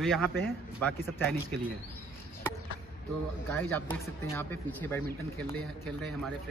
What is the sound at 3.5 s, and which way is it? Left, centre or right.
Speech, centre.